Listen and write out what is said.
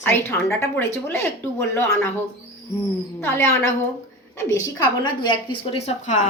আর এই ঠান্ডাটা পড়েছে বলে একটু বললো আনা হোক, তাহলে আনা হোক। বেশি খাবো না, দু এক পিস করে সব।